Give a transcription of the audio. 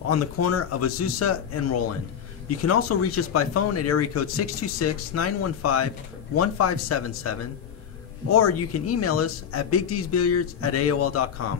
On the corner of Azusa and Roland. You can also reach us by phone at area code 626-915-1577, or you can email us at bigdsbilliards@aol.com.